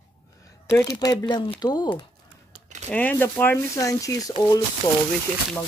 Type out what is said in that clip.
35 lang to. And the Parmesan cheese also, which is